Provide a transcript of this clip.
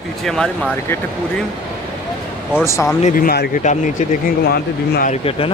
पीछे हमारी मार्केट है पूरी और सामने भी मार्केट, आप नीचे देखेंगे वहाँ पे भी मार्केट है ना।